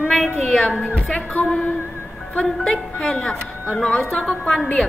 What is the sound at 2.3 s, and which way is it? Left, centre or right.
A woman's voice, left.